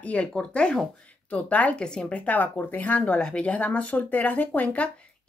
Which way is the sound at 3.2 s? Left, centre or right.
Centre.